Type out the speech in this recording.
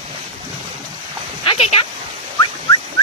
Okay, come.